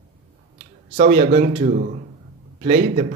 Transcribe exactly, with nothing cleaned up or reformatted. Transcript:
So we are going to play the